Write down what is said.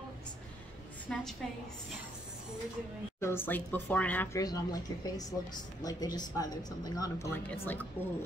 Snatch face. Yes. That's what we're doing. Those like before and afters, and I'm like, your face looks like they just slathered something on it, but like it's like, oh,